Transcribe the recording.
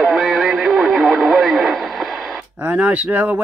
Man in Georgia with the wave. Nice to have a